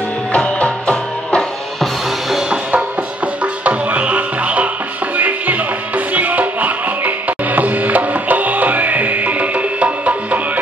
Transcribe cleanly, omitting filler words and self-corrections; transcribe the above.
Kowe dalah, kowe iki lho Singo Baronge. Oi.